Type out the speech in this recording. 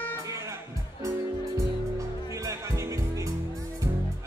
Hear that? Feel like a gimmick stick.